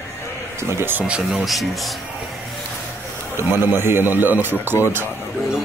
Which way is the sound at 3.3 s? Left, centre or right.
Right.